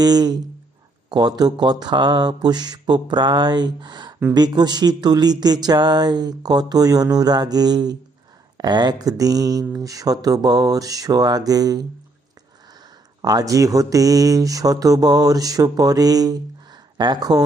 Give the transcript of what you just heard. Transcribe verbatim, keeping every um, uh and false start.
কত কথা পুষ্পপ্রায় বিকশি তুলিতে চায় কতই অনুরাগে, একদিন শতবর্ষ আগে। আজি হতে শতবর্ষ পরে এখন।